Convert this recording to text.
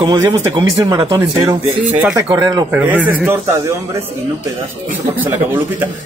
Como decíamos, te comiste un maratón entero. Sí, Falta correrlo, pero... Esa es torta de hombres y no pedazos. No sé por qué se la acabó Lupita.